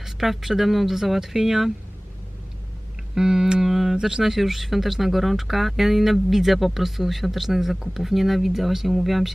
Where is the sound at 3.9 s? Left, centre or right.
Right.